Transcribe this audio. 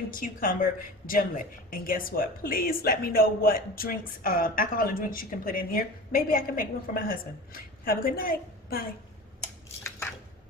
Cucumber Gimlet. And guess what? Please let me know what drinks, alcoholic drinks you can put in here. Maybe I can make one for my husband. Have a good night. Bye.